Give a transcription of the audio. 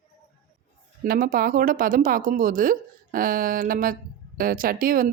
நம்ம பாகோட பதம் பார்க்கும்போது நம்ம சட்டியை வந்து.